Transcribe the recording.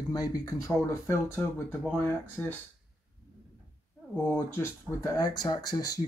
Maybe control a filter with the y-axis, or just with the x-axis you